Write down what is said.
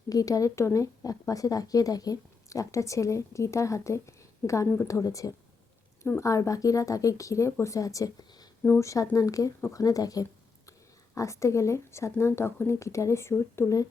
গিটারের টোনে একপাশে তাকিয়ে দেখে একটা ছেলে গিটার হাতে গান ধরেছে আর বাকিরা তাকে ঘিরে বসে আছে। নূর সাদনানকে ওখানে দেখে। আসতে গেলে সাদনান তখনই গিটারের সুর তুলে।